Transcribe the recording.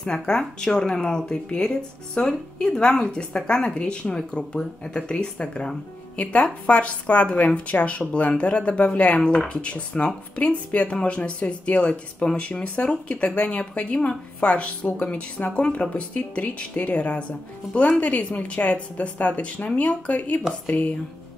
Чеснока, черный молотый перец, соль и 2 мультистакана гречневой крупы, это 300 грамм. Итак, фарш складываем в чашу блендера, добавляем лук и чеснок. В принципе, это можно все сделать с помощью мясорубки, тогда необходимо фарш с луком и чесноком пропустить 3-4 раза. В блендере измельчается достаточно мелко и быстрее.